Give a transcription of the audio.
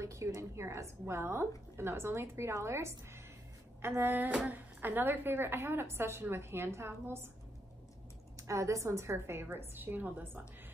Cute in here as well, and that was only $3. And then another favorite, I have an obsession with hand towels. This one's her favorite, so she can hold this one.